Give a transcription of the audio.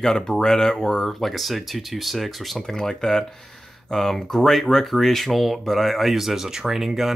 Got a Beretta or like a SIG 226 or something like that. Great recreational, but I use it as a training gun.